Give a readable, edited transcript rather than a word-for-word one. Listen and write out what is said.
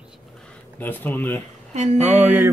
That's the one that. And then. Oh yeah,